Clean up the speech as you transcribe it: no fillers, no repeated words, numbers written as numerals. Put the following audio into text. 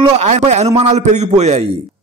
ఆయనపై అనుమానాలు పెరిగిపోయాయి.